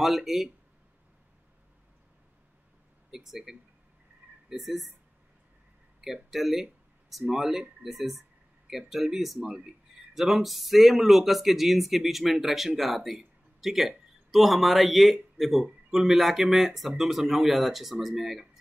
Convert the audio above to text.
A, एक second, this is capital A small a, this is capital B small b। जब हम same locus के jeans के बीच में इंटरेक्शन कराते हैं, ठीक है, तो हमारा ये देखो, कुल मिला के मैं शब्दों में समझाऊं ज़्यादा अच्छे समझ में आएगा।